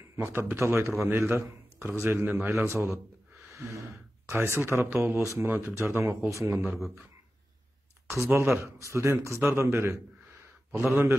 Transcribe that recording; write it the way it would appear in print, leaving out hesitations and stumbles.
Мактап бүтө албай турган эл да, кыргыз элинен айланса болот. Кайсыл тарапта болбосун, мынтип жардамга кол сунгандар көп. Кыз балдар, студент кыздардан бери, балдардан бери.